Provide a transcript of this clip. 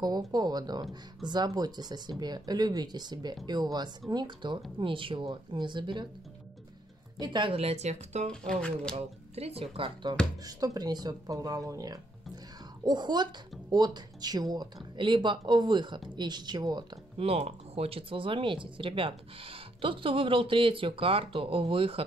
Поводу. Заботьтесь о себе, любите себя, и у вас никто ничего не заберет. Итак, для тех, кто выбрал третью карту, что принесет полнолуние? Уход от чего-то, либо выход из чего-то. Но хочется заметить, ребят, тот, кто выбрал третью карту, выход